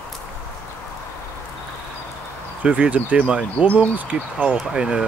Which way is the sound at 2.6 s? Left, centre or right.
Right.